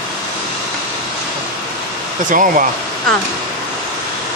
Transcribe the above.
这行了吧？啊。